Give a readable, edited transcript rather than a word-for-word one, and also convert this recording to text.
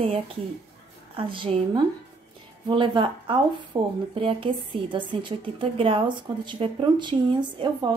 Aqui a gema. Vou levar ao forno pré-aquecido a 180 graus. Quando estiver prontinhos, eu volto.